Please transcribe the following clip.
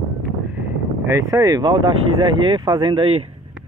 É isso aí, Val da XRE fazendo aí.